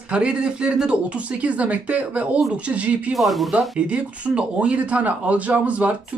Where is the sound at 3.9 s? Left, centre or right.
Right.